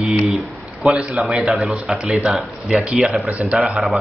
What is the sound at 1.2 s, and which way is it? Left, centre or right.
Speech, centre.